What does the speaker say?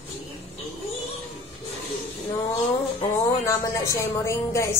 No, oh, naman na siya moringa.